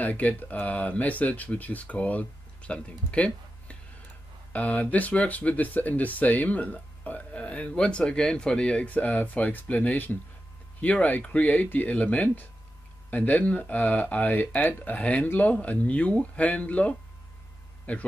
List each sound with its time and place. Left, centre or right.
0.0 s speech: left